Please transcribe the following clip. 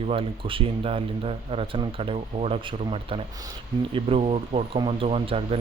ಅಲ್ಲಿ ಖುಷಿಯಿಂದ ಅಲ್ಲಿಂದ ರಚನಾ ಕಡೆ ಓಡೋಕೆ ಶುರು ಮಾಡ್ತಾನೆ. ಇಬ್ಬರು ಓಡ್ಕೊಂಬಂದು ಒಂದು ಜಾಗದಲ್ಲಿ.